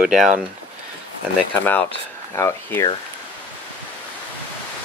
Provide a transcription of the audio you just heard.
Go down and they come out here.